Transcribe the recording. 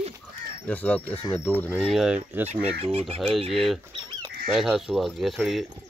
इस वक्त इसमें दूध नहीं है, इसमें दूध है। ये पहला सुबह गेसड़ी।